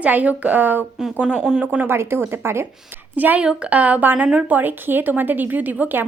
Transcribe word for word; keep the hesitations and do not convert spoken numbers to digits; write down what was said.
যাই হোক, কোনো অন্য কোনো বাড়িতে হতে পারে। যাই হোক, বানানোর পরে খেয়ে তোমাদের রিভিউ দিব কেমন।